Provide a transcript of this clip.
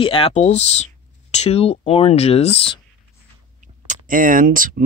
Apples, 2 oranges, and